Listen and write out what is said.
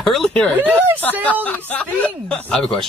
Earlier. When did I say all these things? I have a question.